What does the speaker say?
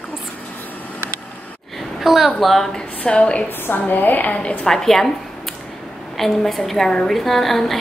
Hello vlog. So it's Sunday and it's 5 p.m. And in my 72-hour readathon, I